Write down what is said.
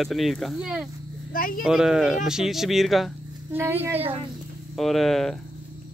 तनवीर का और बशीर शबीर का नहीं। और।